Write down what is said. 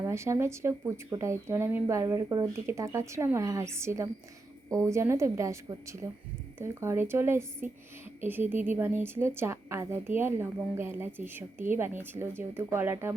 আমার সামনে ছিল পুচকোটা, এর জন্য আমি বারবার করে ওর দিকে তাকাচ্ছিলাম আর হাসছিলাম। ও জানো তো ব্রাশ করছিল। তো ঘরে চলে এসেছি, এসে দিদি বানিয়েছিল চা, আদা দিয়ে আর লবঙ্গ এলাচ এইসব দিয়েই বানিয়েছিল, যেহেতু গলাটা।